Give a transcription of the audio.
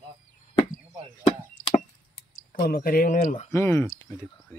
போதுமா? கறி ஒன்று வேணுமா? ம். இது.